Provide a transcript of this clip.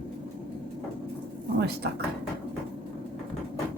Ось так.